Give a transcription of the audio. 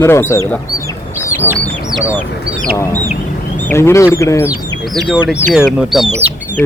1.5 മാസമായതല്ലേ? 1.5 മാസം. ആ, എങ്ങനെ കൊടുക്കണേ? ഇത് ജോഡിക്ക് 750.